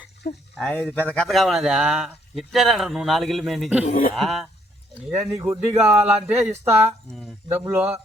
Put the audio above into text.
ఇది పెద్ద కథ కావాలదా? ఇట్టారంటారు నువ్వు 4 ఇల్లు మెయింటైన్ చేసినా. ఏ నీకు వడ్డీ కావాలంటే ఇస్తా డబ్బులు.